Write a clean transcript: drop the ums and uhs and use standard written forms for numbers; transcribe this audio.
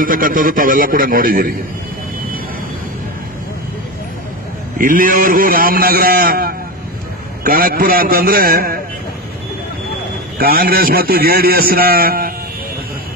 ಇರ್ತಕ್ಕಂಥದ್ದು ತಾವೆಲ್ಲ ಕೂಡ ನೋಡಿದ್ದೀರಿ. ಇಲ್ಲಿಯವರೆಗೂ ರಾಮನಗರ, ಕನಕಪುರ ಅಂತಂದ್ರೆ ಕಾಂಗ್ರೆಸ್ ಮತ್ತು ಜೆಡಿಎಸ್ನ.